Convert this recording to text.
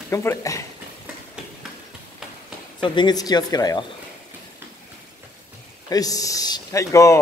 頑張れ。そう、出口気をつけろよ。よし、はい、ゴー。